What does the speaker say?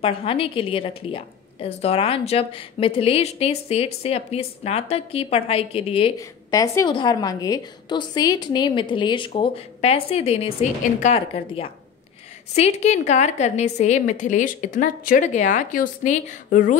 पढ़ाने के लिए रख लिया। इस दौरान जब मिथिलेश ने सेठ से अपनी स्नातक की पढ़ाई के लिए पैसे उधार मांगे तो सेठ ने मिथिलेश को पैसे देने से इनकार कर दिया। सेठ के इनकार करने से मिथिलेश इतना चिढ़ गया कि उसने।